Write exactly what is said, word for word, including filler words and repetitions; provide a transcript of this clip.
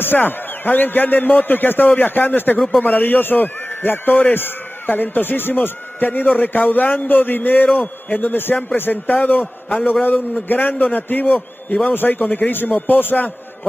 Alguien que anda en moto y que ha estado viajando, este grupo maravilloso de actores talentosísimos que han ido recaudando dinero en donde se han presentado, han logrado un gran donativo y vamos ahí con mi queridísimo Poza.